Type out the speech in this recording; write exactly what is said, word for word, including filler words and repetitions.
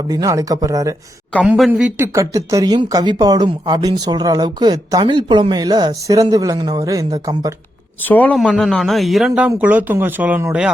அப்படின்னு அழைக்கப்படுறாரு. கம்பன் வீட்டு கட்டுத்தறியும் கவி பாடும் அப்படின்னு சொல்ற அளவுக்கு தமிழ் புலமையில சிறந்து விளங்கினவர் இந்த கம்பர். சோழ மன்னனான இரண்டாம் குலோத்துங்க சோழனுடைய.